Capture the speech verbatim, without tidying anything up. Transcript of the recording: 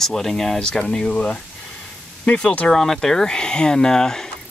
Letting, I uh, just got a new uh, new filter on it there, and uh,